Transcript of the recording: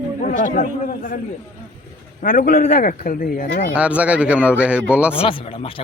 আর ওগুলোর জায়গা খেলতে আর জায়গায় কেমন আর গায়ে বল আছে।